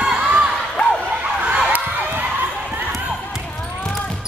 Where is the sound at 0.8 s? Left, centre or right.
Left.